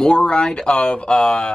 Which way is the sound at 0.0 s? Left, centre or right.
Left.